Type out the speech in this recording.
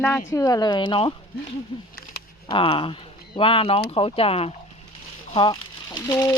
น่าเชื่อเลยเนาะ ว่าน้องเขาจะ เพาะดู